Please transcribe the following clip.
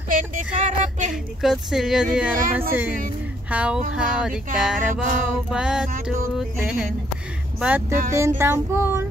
Di sarapin. Kutsilyo di armasin. How how di Carabao batutin. Batutin tampol.